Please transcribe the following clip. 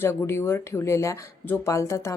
ज्या गुढीवर ठेवलेल्या जो पालथा.